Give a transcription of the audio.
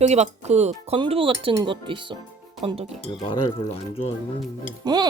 여기 막 그 건두 같은 것도 있어. 건더기. 내가 마라를 별로 안 좋아하긴 하는데.